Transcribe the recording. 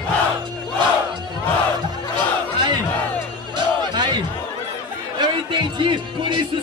Aí, eu entendi, por isso.